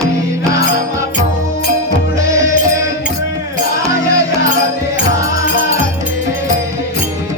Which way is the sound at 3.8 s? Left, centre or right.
Centre.